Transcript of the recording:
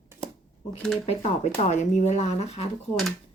โอเค ไปต่อไปต่อยังมีเวลานะคะทุกคน